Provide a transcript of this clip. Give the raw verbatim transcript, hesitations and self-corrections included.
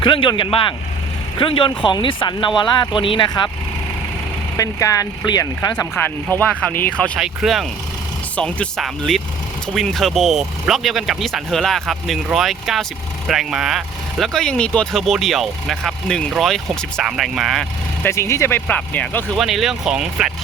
เครื่องยนต์กันบ้าง เครื่องยนต์ของนิสสันนาวาร่าตัวนี้นะครับ เป็นการเปลี่ยนครั้งสำคัญ เพราะว่าคราวนี้เขาใช้เครื่อง สองจุดสาม ลิตร twin turbo บล็อกเดียวกันกับนิสสันเทอร่าครับ หนึ่งร้อยเก้าสิบ แรงม้า แล้วก็ยังมีตัวเทอร์โบเดี่ยวนะครับ หนึ่งร้อยหกสิบสาม แรงม้า แต่สิ่งที่จะไปปรับเนี่ยก็คือว่าในเรื่องของ flat.